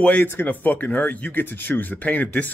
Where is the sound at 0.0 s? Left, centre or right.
Centre.